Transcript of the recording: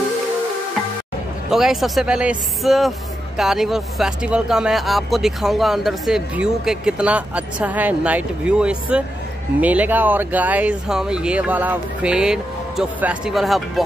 तो गाइस सबसे पहले इस कार्निवल फेस्टिवल का मैं आपको दिखाऊंगा अंदर से व्यू के कितना अच्छा है नाइट व्यू इस मेले का। और गाइस हम ये वाला फेड जो फेस्टिवल है।